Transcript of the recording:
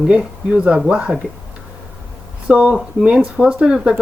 ನಿಮಗೆ ಯೂಸ್ ಆಗುವ ಹಾಗೆ. ಸೊ ಮೇನ್ಸ್ ಫಸ್ಟಲ್ಲಿ ಇರ್ತಕ್ಕಂಥ.